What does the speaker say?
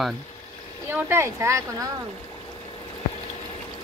ई औटाइ छै कोनो?